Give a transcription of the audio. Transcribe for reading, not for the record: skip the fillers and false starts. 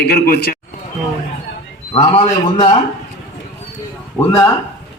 దగ్గరకు వచ్చా. రామాలయం ఉందా? ఉందా?